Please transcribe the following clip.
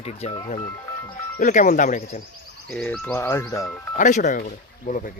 জামরুল, এগুলো কেমন দাম রেখেছেন? এ তোমার 250 টাকা করে। 250 টাকা করে। বড় প্যাকেট।